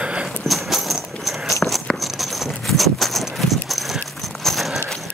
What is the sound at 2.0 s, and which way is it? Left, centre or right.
Clip-clop, centre.